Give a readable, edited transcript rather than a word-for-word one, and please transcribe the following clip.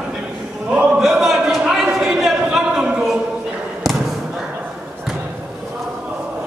Hör mal, die Eins in der Brandung, du.